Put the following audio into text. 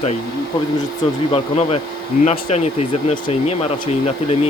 Tutaj powiedzmy, że to są drzwi balkonowe. Na ścianie tej zewnętrznej nie ma raczej na tyle miejsca.